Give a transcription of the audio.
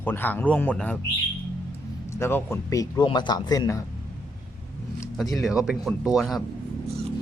ขนหางร่วงหมดนะครับ แล้วก็ขนปีกร่วงมา3เส้นนะครับ แล้วที่เหลือก็เป็นขนตัวนะครับ